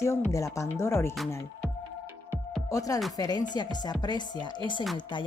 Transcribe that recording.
De la Pandora original. Otra diferencia que se aprecia es en el tallado.